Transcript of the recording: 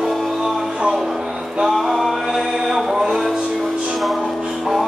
On hope, and I won't let you choke.